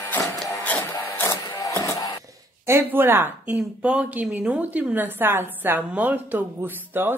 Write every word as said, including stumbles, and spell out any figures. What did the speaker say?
E voilà, in pochi minuti una salsa molto gustosa.